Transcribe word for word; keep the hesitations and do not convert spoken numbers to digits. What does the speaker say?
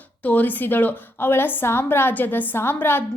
ತೋರಿಸಿದಳು. ಅವಳ ಸಾಮ್ರಾಜ್ಯದ ಸಾಮ್ರಾಜ್ಞಿ.